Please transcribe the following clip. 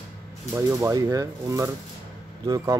भाई वो भाई है ओनर जो काम।